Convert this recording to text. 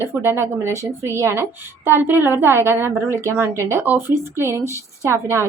Food and accommodation free ആണ്. താല്പര്യമുള്ളവർ താഴെ കാണുന്ന നമ്പർ വിളിക്കാൻ പറഞ്ഞിട്ടുണ്ട്. Office cleaning സ്റ്റാഫിന്.